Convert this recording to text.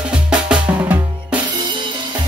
(no speech)